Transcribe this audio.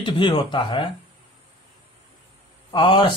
भी होता है और।